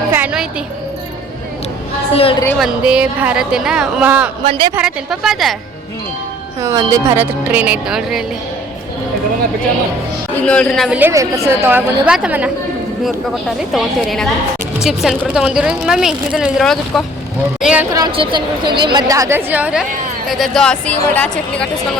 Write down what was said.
Fan ಐತಿ ಇಲ್ಲಿ ನೋಡ್ರಿ. ವಂದೇ ಭಾರತ್ ಏನ, ವಂದೇ ಭಾರತ್ ಏನ್ ಪಪ್ಪ ಅದ? ಹಾಂ, ವಂದೇ ಭಾರತ್ ಟ್ರೈನ್ ಐತಿ ನೋಡ್ರಿ ಅಲ್ಲಿ. ಈಗ ನೋಡ್ರಿ, ನಾವಿಲ್ಲೇ ವೇಫರ್ಸ್ ತೊಗೊಳಕ್ ಬಂದ್ವಿ. ಬಾ ತಮ್ಮನ. 100 ರೂಪಾಯಿ ಕೊಟ್ಟಾರ್ರಿ, ತೊಗೊಂತೀವ್ರಿ. ಏನಾದ್ರು ಚಿಪ್ಸ್ ಅನ್ಕರು ತೊಗೊಂದಿರಿ. ಮಮ್ಮಿ, ಇದನ್ನ ಇದ್ರೊಳಗೆ ಇಟ್ಕೋ. ಈಗ ಅನ್ಕರು ನಾವು ಚಿಪ್ಸ್ ಅನ್ಕೊಡ್ತೀವಿ. ಮತ್ತು ದಾದಾಜಿ ಅವ್ರು ಇದು ದೋಸೆ, ವಡಾ, ಚಟ್ನಿ ಕಟ್ಟಿಸ್ಕೊಂಡು.